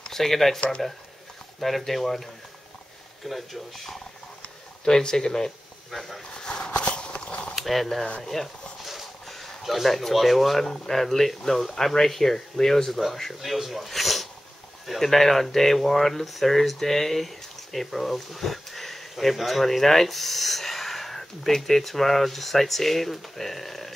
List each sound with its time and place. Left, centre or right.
0.0 s speech: centre
1.6 s speech: centre
3.3 s speech: centre
4.8 s speech: centre
5.9 s speech: centre
6.3 s walk: centre
7.5 s speech: centre
8.8 s a sound: centre
10.9 s speech: centre